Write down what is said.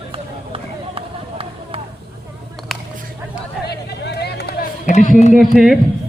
একটি সুন্দর সেভ।